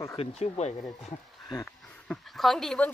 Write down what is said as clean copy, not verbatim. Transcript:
ก็ขึ้นคิวบ่อยก็ได้ ของดีเบิ่ง